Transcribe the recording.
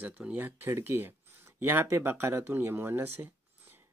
यह खिड़की है। यहाँ पे बकरतुन ये मुअन्नस है।